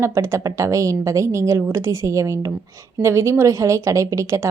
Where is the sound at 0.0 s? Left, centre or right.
Right.